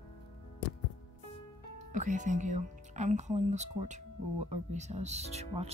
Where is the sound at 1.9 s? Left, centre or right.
Right.